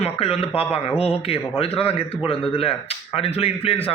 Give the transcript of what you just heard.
மக்கள் வந்து பார்ப்பாங்க, ஓ ஓகே இப்போ பவித்ரா தான் கெத்து போல இந்த இதில் அப்படின்னு சொல்லி இன்ஃப்ளூயன்ஸ்.